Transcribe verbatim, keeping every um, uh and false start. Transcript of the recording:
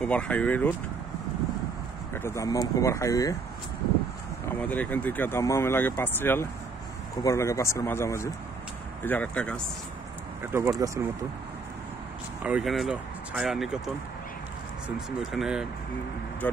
Khobar highway road, এটা Dammam Khobar highway. আমাদের এখান থেকে দাম্মামে লাগে পাঁচ রিয়াল, খোবার লাগে পাঁচ রিয়াল মাঝামাঝি। এই যে আরেকটা গাছ, এটা বট গাছের মতো। আর ওইখানে হলো ছায়া নিকেতন সিমসিম, ওইখানে।